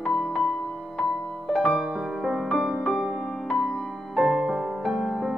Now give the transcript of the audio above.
(no speech)